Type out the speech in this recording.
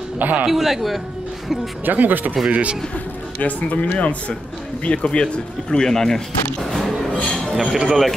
Aha. Taki uległy w łóżku. Jak mogłeś to powiedzieć? Ja jestem dominujący. Biję kobiety i pluję na nie. Ja pierdolę.